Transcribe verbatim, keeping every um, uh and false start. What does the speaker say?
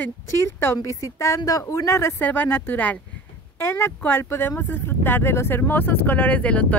En Chilton, visitando una reserva natural en la cual podemos disfrutar de los hermosos colores del otoño.